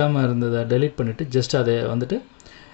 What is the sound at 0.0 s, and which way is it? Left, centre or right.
Speech, centre.